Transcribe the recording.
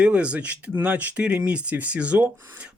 На 4 місяці в СІЗО.